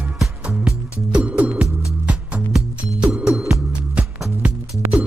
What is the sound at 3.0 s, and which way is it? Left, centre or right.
Music, centre.